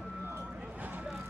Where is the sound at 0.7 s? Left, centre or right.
Right.